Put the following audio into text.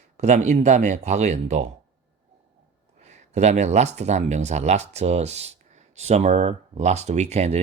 그 다음에 in 다음에 과거 연도. 그 다음에 last 다음 명사, last summer, last weekend.